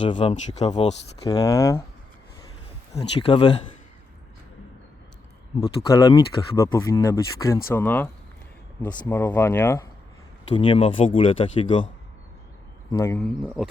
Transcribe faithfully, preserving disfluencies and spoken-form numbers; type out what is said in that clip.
Wam ciekawostkę. Ciekawe, bo tu kalamitka chyba powinna być wkręcona do smarowania. Tu nie ma w ogóle takiego od.